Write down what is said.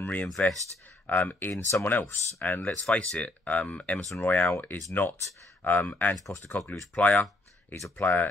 Reinvest in someone else. And let's face it, Emerson Royal is not Ange Postecoglou's player. He's a player.